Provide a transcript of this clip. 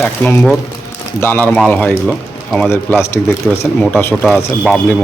এক নম্বর দানার মাল হয় এগুলো। আমাদের প্লাস্টিক দেখতে পাচ্ছেন, মোটা সোটা আছে, বাবলি।